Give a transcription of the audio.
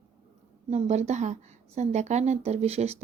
Number 10. संध्याकाळनंतर विशेषतः.